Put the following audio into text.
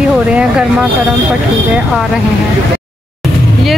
हो रहे हैं, गर्मा गर्म भटूरे आ रहे हैं। ये।